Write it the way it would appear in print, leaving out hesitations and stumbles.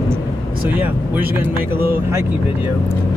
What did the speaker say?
So yeah, we're just gonna make a little hiking video.